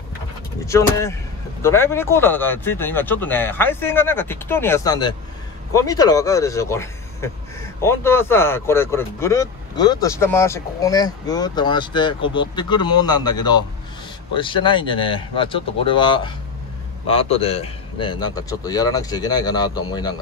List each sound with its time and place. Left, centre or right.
0.7 s speech: centre